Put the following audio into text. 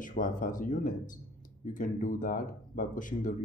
Wi-Fi units. You can do that by pushing the